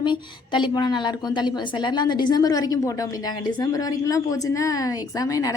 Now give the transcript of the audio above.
தள்ளி போனால் நல்லாயிருக்கும், தள்ளி போ சிலர்லாம் அந்த டிசம்பர் வரைக்கும் போட்டோம் அப்படின்றாங்க. டிசம்பர் வரைக்கும்லாம் போச்சுன்னா எக்ஸாமே.